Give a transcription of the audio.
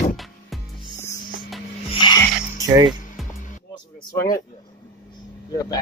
Okay. So we can swing it. We're gonna back.